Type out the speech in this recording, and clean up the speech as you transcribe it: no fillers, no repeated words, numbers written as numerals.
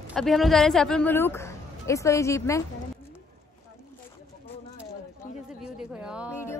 अभी हम लोग जा रहे हैं सैफुल मलूक इस वाली जीप में। पीछे से व्यू देखो यार।